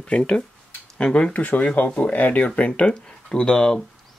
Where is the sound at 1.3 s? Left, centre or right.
Left.